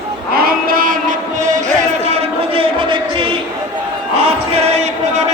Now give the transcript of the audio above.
আমরা নব্য স্বৈরাচার গর্জে ওঠা দেখছি। আজকের এই প্রোগ্রামে।